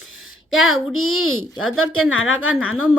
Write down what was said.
야, 우리 8개 나라가 나눠.